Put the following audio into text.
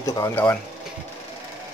Itu kawan-kawan.